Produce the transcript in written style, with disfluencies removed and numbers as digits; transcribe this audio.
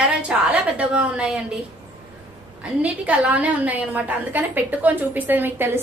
చాలా పెద్దగా ఉన్నాయండి, అన్నిటికీ అలానే ఉన్నాయి అనమాట. అందుకని పెట్టుకొని చూపిస్తే మీకు తెలుస్తుంది.